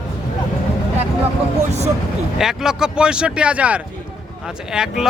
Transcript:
1,65,000। 1,65,000। আচ্ছা, এক।